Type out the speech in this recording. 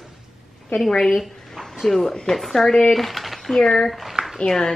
Getting ready to get started here, and